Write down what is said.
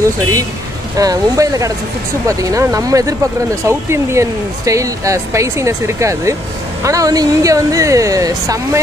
சரி, மும்பையில் கிடச்ச ஃபுட்ஸும் பார்த்தீங்கன்னா நம்ம எதிர்பார்க்குற அந்த south Indian style spiciness இருக்காது. ஆனால் வந்து இங்கே வந்து செம்மையாக.